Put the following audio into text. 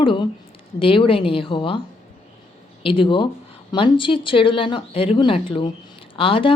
అప్పుడు దేవుడైన యెహోవా, ఇదిగో మంచి చెడులను ఎరుగునట్లు.